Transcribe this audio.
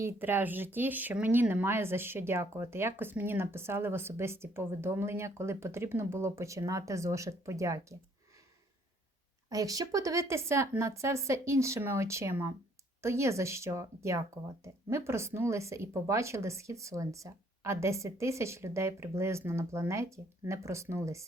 Треш в житті, що мені немає за що дякувати. Якось мені написали в особисті повідомлення, коли потрібно було починати зошит подяки. А якщо подивитися на це все іншими очима, то є за що дякувати. Ми проснулися і побачили схід сонця, а 10 тисяч людей приблизно на планеті не проснулися.